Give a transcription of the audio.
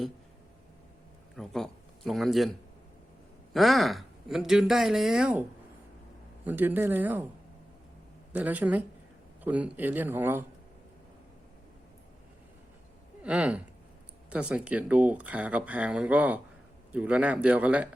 เราก็ลงน้ำเย็น มันยืนได้แล้ว มันยืนได้แล้ว ได้แล้วใช่ไหม คุณเอเลี่ยนของเรา ถ้าสังเกตดูขากับหางมันก็อยู่ระนาบเดียวกันแล้ว